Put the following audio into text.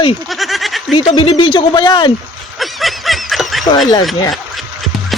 Dito binibidyo ko ba yan? Wala niya.